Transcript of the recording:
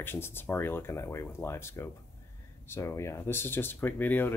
Since I'm already looking that way with LiveScope. So yeah, this is just a quick video to